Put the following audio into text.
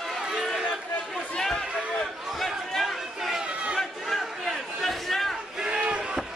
Stretch it out. Stretch it out there. Stretch it out.